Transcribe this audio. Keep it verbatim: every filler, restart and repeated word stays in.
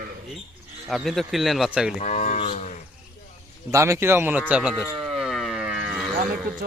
আপনি তো কিনলেন বাচ্চাগুলি, দামে কিরকম মনে হচ্ছে আপনাদের? দাম একটু।